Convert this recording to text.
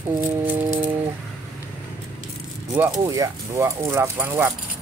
2U ya, 2U 8 watt.